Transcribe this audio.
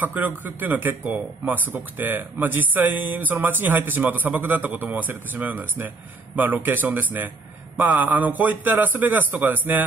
迫力っていうのは結構、まあすごくて、まあ実際、その街に入ってしまうと砂漠だったことも忘れてしまうようなですね、まあロケーションですね。まあ、こういったラスベガスとかですね、